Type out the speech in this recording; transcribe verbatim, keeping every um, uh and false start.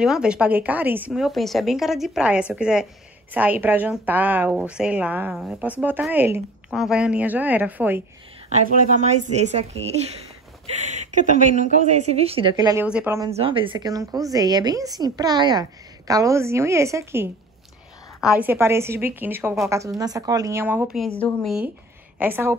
Uma vez, paguei caríssimo e eu penso, é bem cara de praia. Se eu quiser sair pra jantar ou sei lá, eu posso botar ele. Com a havaianinha já era, foi. Aí eu vou levar mais esse aqui, que eu também nunca usei esse vestido. Aquele ali eu usei pelo menos uma vez, esse aqui eu nunca usei. É bem assim, praia, calorzinho e esse aqui. Aí separei esses biquínis que eu vou colocar tudo na sacolinha, uma roupinha de dormir. Essa roupa